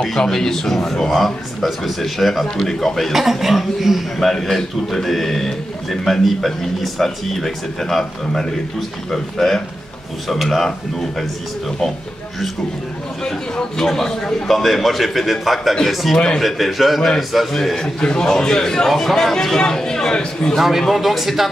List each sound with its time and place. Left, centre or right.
0.0 s speech: centre
3.1 s speech: centre
4.2 s speech: centre
13.2 s speech: centre
14.5 s speech: centre
17.8 s speech: left
20.5 s speech: centre